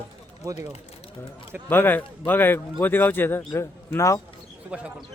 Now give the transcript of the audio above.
बोधेगाव. बघाय बघाय, बोधेगावचे आहेत. नाव? सुभाष.